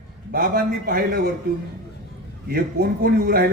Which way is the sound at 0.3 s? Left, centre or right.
Right.